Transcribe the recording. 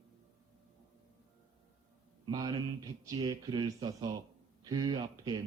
많은 백지에 글을 써서 그 앞에.